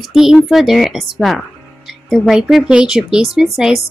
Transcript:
Safety info there as well. The wiper blade replacement size